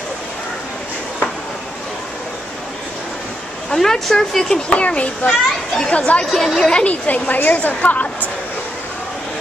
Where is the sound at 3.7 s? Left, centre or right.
Centre.